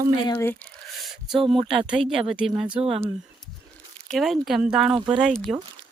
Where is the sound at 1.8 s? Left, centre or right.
Centre.